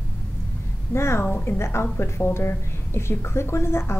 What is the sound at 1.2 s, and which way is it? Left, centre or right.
A woman's voice, left.